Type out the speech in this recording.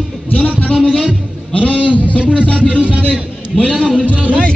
जनक थापा मगर र सम्पूर्ण साथीहरू, साथै महिलामा हुनुहुन्छ।